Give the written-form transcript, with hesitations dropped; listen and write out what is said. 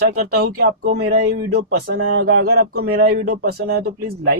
आशा करता हूँ कि आपको मेरा ये वीडियो पसंद आएगा। अगर आपको मेरा ये वीडियो पसंद आया तो प्लीज़ लाइक।